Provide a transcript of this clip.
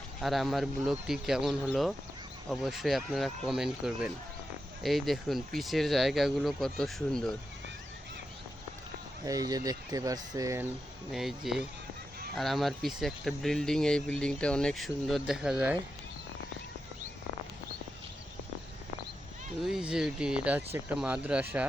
আর আমার ব্লগটি কেমন হলো অবশ্যই আপনারা কমেন্ট করবেন। এই দেখুন পিচের জায়গাগুলো কত সুন্দর, এই যে দেখতে পাচ্ছেন। এই যে আর আমার পিছে একটা বিল্ডিং, এই বিল্ডিংটা অনেক সুন্দর দেখা যায়। ওই যে এটা হচ্ছে একটা মাদ্রাসা।